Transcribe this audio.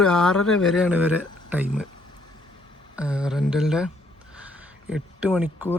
6:30 വരെയാണ് ഇവരെ ടൈം. റെന്റലിന്റെ 8 മണിക്കൂർ.